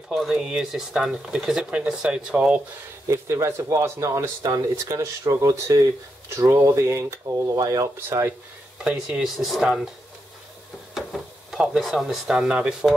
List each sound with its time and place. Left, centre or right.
0.1 s speech: centre
3.1 s speech: right
8.7 s speech: centre
11.0 s a sound: centre
11.8 s speech: centre